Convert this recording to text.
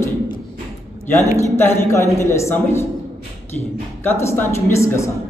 یعنی کہِ تحریٖک آیہِ نہٕ تیٚلہِ اَسہِ سمجھ کِہیٖنۍ۔ کَتَس تام چھُ مِس گژھان۔